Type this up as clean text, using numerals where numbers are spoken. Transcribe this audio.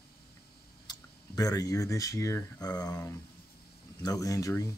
Better year this year. No injury.